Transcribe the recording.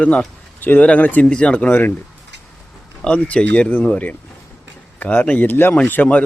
ചിലവരങ്ങനെ ചിന്തിച്ച് നടക്കുന്നവരുണ്ട്. അതൊന്നും ചെയ്യരുതെന്ന് പറയണം. കാരണം എല്ലാ മനുഷ്യന്മാരും.